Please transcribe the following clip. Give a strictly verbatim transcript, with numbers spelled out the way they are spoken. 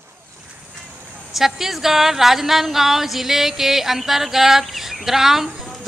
छत्तीसगढ़ राजनांदगांव जिले के अंतर्गत ग्राम।